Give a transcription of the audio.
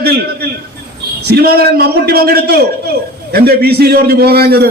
Cinema നടൻ മമ്മൂട്ടി പങ്കെടുത്തു. എന്റെ PC George പോകാഞ്ഞത്?